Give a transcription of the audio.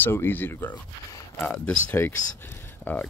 So easy to grow. This takes